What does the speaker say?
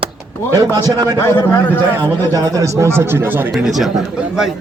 এবং মাঝখানে আমি একটা কথা বলে নিতে চাই, আমাদের যারা যারা স্পন্সর ছিল, সরি, নিয়েছি আপনার।